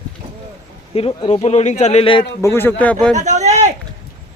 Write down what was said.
ही रोपं लोडिंग चाललेले आहेत, बघू शकतोय आपण.